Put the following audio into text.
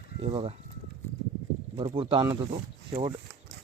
हे बघा, भरपूर ताणत होतो शेवट.